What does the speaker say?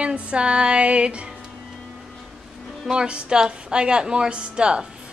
Inside, more stuff. I got more stuff.